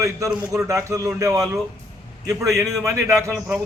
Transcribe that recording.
ఇద్దరు ముగ్గురు డాక్టర్లు ఉండేవాళ్ళు. ఇప్పుడు 8 మంది డాక్టర్లను ప్రభుత్వం.